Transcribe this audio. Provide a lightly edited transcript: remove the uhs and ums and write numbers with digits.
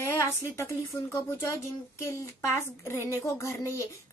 असली तकलीफ उनको पूछो जिनके पास रहने को घर नहीं है।